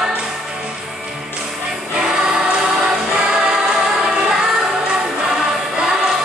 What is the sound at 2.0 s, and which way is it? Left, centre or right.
Choir, centre.